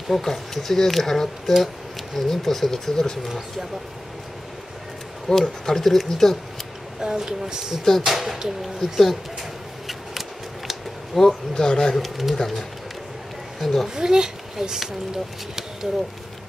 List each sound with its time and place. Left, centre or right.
0.1 s speech: centre
3.3 s speech: centre
5.3 s speech: centre
7.0 s speech: centre
8.0 s speech: centre
11.1 s speech: centre
11.9 s speech: centre
13.8 s speech: centre